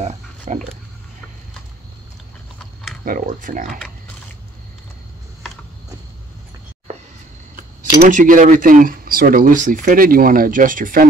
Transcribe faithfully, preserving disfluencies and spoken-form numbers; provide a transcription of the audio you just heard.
Fender. That'll work for now. So once you get everything sort of loosely fitted, you want to adjust your fender.